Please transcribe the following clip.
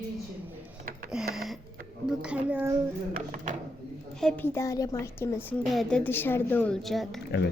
Bu kanal hep idare mahkemesinde ya da dışarıda olacak. Evet.